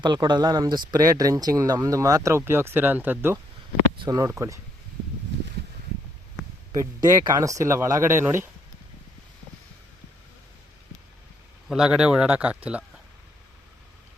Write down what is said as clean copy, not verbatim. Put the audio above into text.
ಕೊಡಲ್ಲ, ನಮ್ಮದು spray drenching ನಮ್ಮದು ಮಾತ್ರ ಉಪಯೋಗಿಸಿರೋ ಅಂಥದ್ದು. ಸೊ ನೋಡ್ಕೊಳ್ಳಿ, ಬೆಡ್ಡೇ ಕಾಣಿಸ್ತಿಲ್ಲ ಒಳಗಡೆ ನೋಡಿ, ಒಳಗಡೆ ಓಡಾಡೋಕ್ಕಾಗ್ತಿಲ್ಲ.